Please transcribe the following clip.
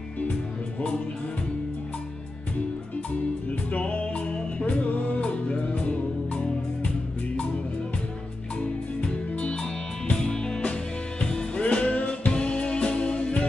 But folks do. The storm broke down won't be the last. Well,